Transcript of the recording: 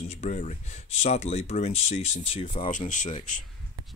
Brewery. Sadly, brewing ceased in 2006.